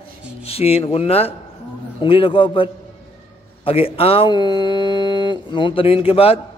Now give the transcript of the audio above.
शीन, गुन्ना, उंगली रखो ऊपर, आगे आऊं, नून तनवीन के बाद।